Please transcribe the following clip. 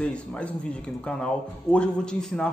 Mais um vídeo aqui no canal. Hoje eu vou te ensinar